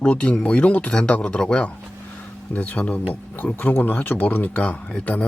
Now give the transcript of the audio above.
로딩 뭐 이런 것도 된다 그러더라고요. 근데 저는 뭐 그런 거는 할 줄 모르니까 일단은.